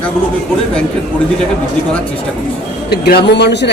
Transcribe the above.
টাকাগুলোকে করে ব্যাংকের পরিধিটাকে বৃদ্ধি করার চেষ্টা করছি। গ্রাম্য মানুষের।